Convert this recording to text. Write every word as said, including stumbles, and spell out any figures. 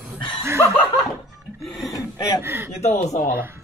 哎呀，你逗死我了！